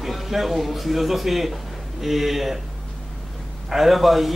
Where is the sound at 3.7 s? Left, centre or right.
Centre.